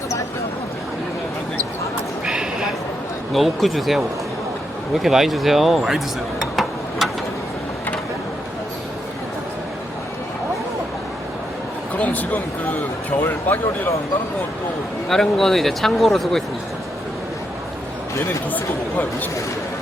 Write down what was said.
너 오크 주세요, 오크. 왜 이렇게 많이 주세요? 많이 드세요. 그럼 지금 그 결 빠결이랑 다른 건 또 다른 거는 이제 창고로 쓰고 있습니다. 얘는 도수도 높아요. 25도.